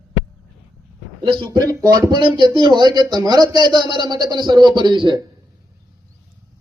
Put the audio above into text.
એટલે supreme court પણ એમ કહેતી હોય કે તમારા જ કાયદા અમારા માટે પણ સર્વોપરી છે.